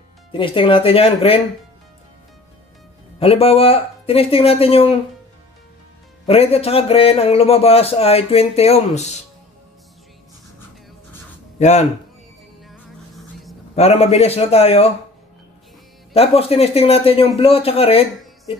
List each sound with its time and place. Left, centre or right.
0.3 s a man's voice: centre
3.2 s a man's voice: centre
6.2 s a man's voice: centre
11.5 s a sound: left
12.6 s music: centre
13.7 s a man's voice: centre
16.1 s a man's voice: centre